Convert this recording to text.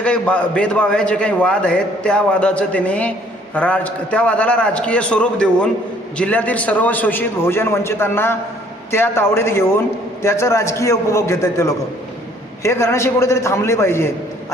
काही भेदभाव आहे, जे काही वाद आहेत, त्या वादाचं त्यांनी त्या वादाला राजकीय स्वरूप देऊन जिल्ह्यातील सर्व शोषित बहुजन वंचितांना त्या तावडीत घेऊन त्याचा राजकीय उपभोग घेत आहेत ते लोक. हे घराण्याशी कुठेतरी थांबली पाहिजे.